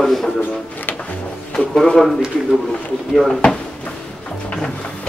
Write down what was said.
하는 거잖아. 저 걸어가는 느낌도 그렇고 미안해.